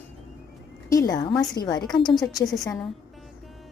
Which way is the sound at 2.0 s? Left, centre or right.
Centre.